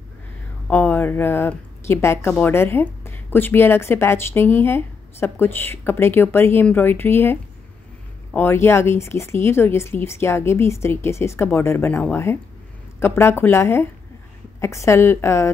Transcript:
और ये बैक का बॉर्डर है, कुछ भी अलग से पैच नहीं है, सब कुछ कपड़े के ऊपर ही एम्ब्रॉयडरी है। और ये आ गई इसकी स्लीव्स, और ये स्लीव्स के आगे भी इस तरीके से इसका बॉर्डर बना हुआ है। कपड़ा खुला है, एक्सेल।